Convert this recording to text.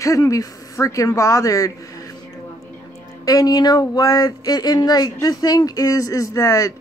Couldn't be freaking bothered. And you know what? And like, the thing is that